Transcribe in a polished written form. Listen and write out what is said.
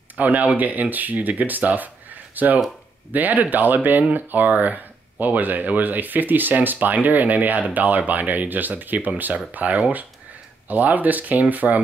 Oh, now we get into the good stuff. So they had a dollar bin, or what was it? It was a 50 cents binder, and then they had a dollar binder. You just had to keep them in separate piles. A lot of this came from